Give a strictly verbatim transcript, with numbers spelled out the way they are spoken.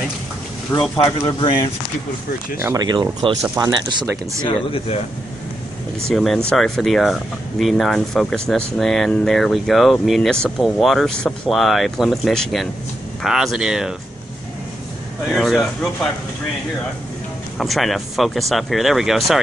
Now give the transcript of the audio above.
Real popular brand for people to purchase. Here, I'm gonna get a little close up on that just so they can see it. yeah, Look at that. You can zoom in. Sorry for the uh, the non-focusness. And then there we go. Municipal Water Supply, Plymouth, Michigan. Positive. Oh, here's a real popular brand here. I'm trying to focus up here. There we go. Sorry.